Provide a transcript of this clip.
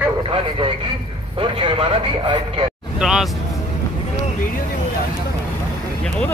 उठा ली जाएगी और जुर्माना भी आयद किया। ट्रांस।